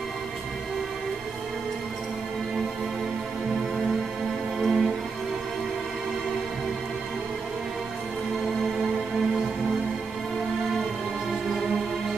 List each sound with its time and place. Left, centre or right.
4.6 s music: centre